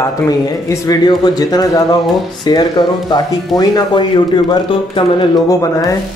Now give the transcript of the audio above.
हाथ में ही है। इस वीडियो को जितना ज़्यादा हो शेयर करो ताकि कोई ना कोई यूट्यूबर, तो इसका मैंने लोगो बनाया है।